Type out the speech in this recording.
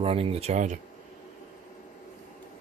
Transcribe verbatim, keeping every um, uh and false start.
Running the charger.